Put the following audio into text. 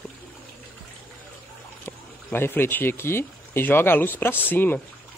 Vai refletir aqui e joga a luz para cima.